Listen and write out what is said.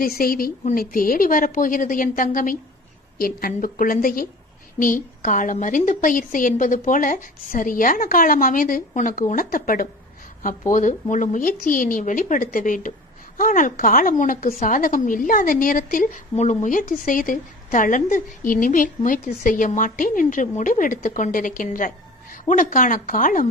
செய்தி உன்னை தேடி வரப்போகிறது என் தங்கமே, என் அன்பு குழந்தையே. நீ காலமறிந்து பயிர் செய் என்பது போல சரியான காலம் அமைது உனக்கு உணர்த்தப்படும். அப்போது முழு முயற்சியை நீ வெளிப்படுத்த வேண்டும். ஆனால் காலம் உனக்கு சாதகம் இல்லாத நேரத்தில் முழு முயற்சி செய்து தளர்ந்து இனிமேல் முயற்சி செய்ய மாட்டேன் என்று முடிவெடுத்துக் கொண்டிருக்கின்றாய். உனக்கான காலம்.